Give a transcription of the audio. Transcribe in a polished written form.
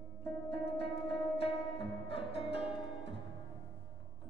(no speech)